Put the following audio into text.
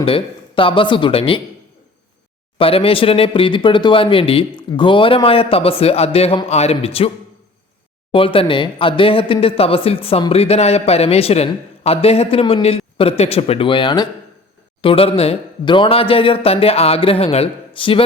തപസ് തുടങ്ങി. പരമേശ്വരനെ പ്രീതിപ്പെടുത്തുവാൻ വേണ്ടി ഘോരമായ തപസ് അദ്ദേഹം ആരംഭിച്ചു. അപ്പോൾ തന്നെ അദ്ദേഹത്തിന്റെ തപസ്സിൽ സംപ്രീതനായ പരമേശ്വരൻ അദ്ദേഹത്തിന് മുന്നിൽ പ്രത്യക്ഷപ്പെടുകയാണ്. തുടർന്ന് ദ്രോണാചാര്യർ തന്റെ ആഗ്രഹങ്ങൾ ശിവ